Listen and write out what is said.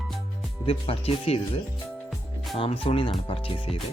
ഇത് പർച്ചേസ് ചെയ്തത് ആമസോണിൽ നിന്നാണ് പർച്ചേസ് ചെയ്തത്.